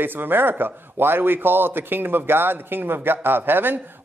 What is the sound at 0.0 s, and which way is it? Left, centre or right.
Speech, right.